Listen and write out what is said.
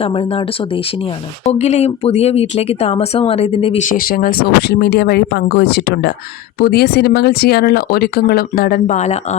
തമിഴ്നാട് സ്വദേശിനിയാണ്. കോകിലയും പുതിയ വീട്ടിലേക്ക് താമസം മാറിയതിന്റെ വിശേഷങ്ങൾ സോഷ്യൽ മീഡിയ വഴി പങ്കുവച്ചിട്ടുണ്ട്. പുതിയ സിനിമകൾ ചെയ്യാനുള്ള ഒരുക്കങ്ങളും നടൻ ബാല.